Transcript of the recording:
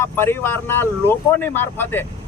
પરિવારના લોકોની મારફતે.